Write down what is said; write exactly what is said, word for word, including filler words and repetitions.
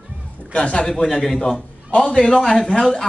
Kaya sabi po niya ganito, All day long I have held.